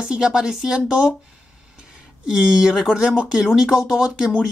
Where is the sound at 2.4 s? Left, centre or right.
Centre.